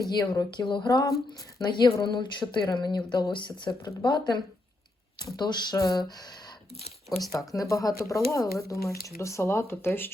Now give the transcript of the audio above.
Євро кілограм, на євро 0,4 мені вдалося це придбати. Тож, ось так, небагато брала, але думаю, що до салату те, що